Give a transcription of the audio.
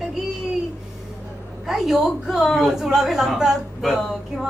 की काय योग योग. जुळावे लागतात किंवा.